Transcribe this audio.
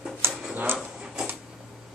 No.